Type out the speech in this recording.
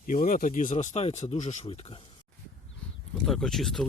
І вона тоді зростається дуже швидко. Отак очистили.